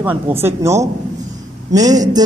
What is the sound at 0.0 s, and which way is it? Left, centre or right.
A man's voice, centre.